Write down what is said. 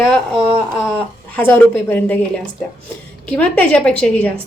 1000 रुपयेपर्यंत गेल्या असत्या किंवा त्याच्यापेक्षाही जास्त.